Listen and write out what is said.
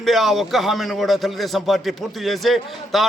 ఆ ఒక్క హామీని కూడా తెలుగుదేశం పార్టీ పూర్తి చేసి.